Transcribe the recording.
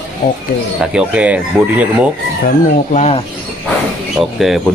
Oke. Kaki oke, bodinya gemuk. Gemuk lah. Oke, bodi.